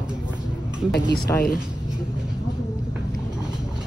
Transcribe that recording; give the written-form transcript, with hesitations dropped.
Baggy style.